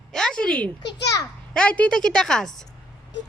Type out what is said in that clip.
এ শিরিন, এই তুই তো কিতা খাস?